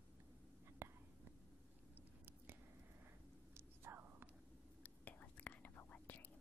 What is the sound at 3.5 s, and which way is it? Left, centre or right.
Whispering, right.